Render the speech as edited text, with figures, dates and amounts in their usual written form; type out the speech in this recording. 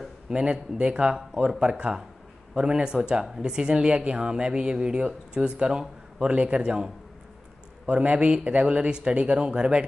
मैंने देखा और परखा और मैंने सोचा, डिसीजन लिया कि हाँ, मैं भी ये वीडियो चूज़ करूँ और लेकर जाऊँ और मैं भी रेगुलरली स्टडी करूँ घर बैठ।